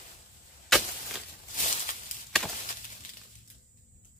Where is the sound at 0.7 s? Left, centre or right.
Centre.